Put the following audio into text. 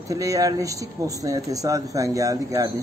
Otele yerleştik. Bosna'ya tesadüfen geldik. Erdinç.